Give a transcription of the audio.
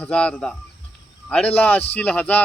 हजारदा, अडला असशील हजार.